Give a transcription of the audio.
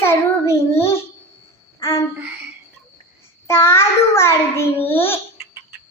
Sarubini, Taduvardhini.